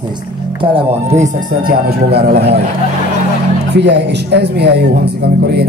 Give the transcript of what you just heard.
Nézd, tele van részeg Szent János bogárral a haj. Figyelj, és ez milyen jó hangzik, amikor én.